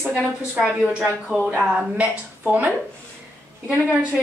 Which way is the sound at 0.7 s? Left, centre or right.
Right.